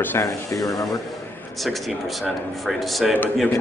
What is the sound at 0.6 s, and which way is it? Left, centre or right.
Speech, left.